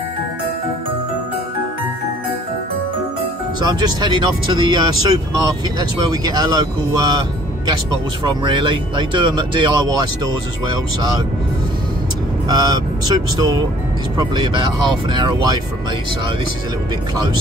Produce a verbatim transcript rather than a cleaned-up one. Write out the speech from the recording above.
So I'm just heading off to the uh, supermarket. That's where we get our local uh, gas bottles from, really. They do them at D I Y stores as well, so uh, Superstore is probably about half an hour away from me, so this is a little bit closer.